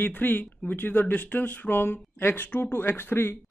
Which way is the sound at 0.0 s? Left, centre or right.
Left.